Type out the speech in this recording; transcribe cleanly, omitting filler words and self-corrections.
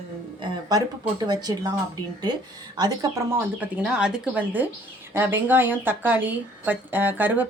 பருப்பு போட்டு வச்சிடலாம் அப்படின்ட்டு. அதுக்கப்புறமா வந்து பார்த்திங்கன்னா அதுக்கு வந்து வெங்காயம், தக்காளி, கருவேப்பிலை.